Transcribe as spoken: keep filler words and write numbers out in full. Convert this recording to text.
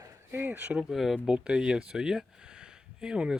І шуруп, е, болти є, все є. І вони.